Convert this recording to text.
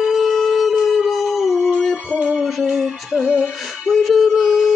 devant les projecteurs. Oui, je veux.